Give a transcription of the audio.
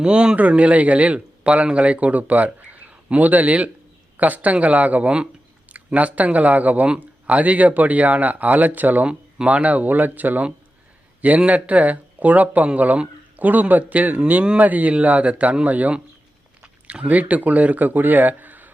மூன்று நிலைகளில் பலன்களை கொடுப்பார். முதலில் கஷ்டங்களாகவும் நஷ்டங்களாகவும் அதிகப்படியான அலைச்சலும் மன உளைச்சலும் எண்ணற்ற குழப்பங்களும் குடும்பத்தில் நிம்மதியில்லாத தன்மையும் வீட்டுக்குள்ளே இருக்கக்கூடிய